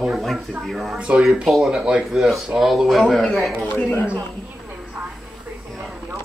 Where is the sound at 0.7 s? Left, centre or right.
Centre.